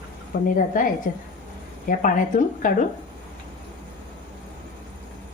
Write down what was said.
पनीर आता याच्यात या पाण्यातून काढून.